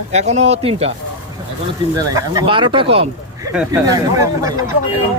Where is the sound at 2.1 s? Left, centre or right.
Centre.